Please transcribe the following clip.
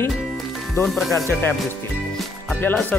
दोन प्रकारचे टॅब दिसतील आपल्याला.